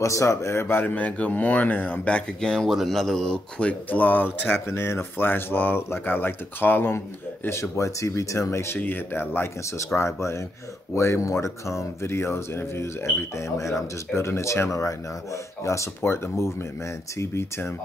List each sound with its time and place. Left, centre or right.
0.0 s speech: left
9.9 s speech: left